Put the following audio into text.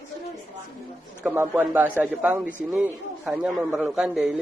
Kemampuan bahasa Jepang di sini hanya memerlukan DELE.